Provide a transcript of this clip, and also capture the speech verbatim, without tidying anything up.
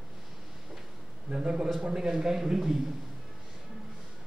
Then the corresponding alkyne will be.